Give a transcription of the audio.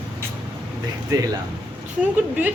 দেখতে এলাম। তুমি।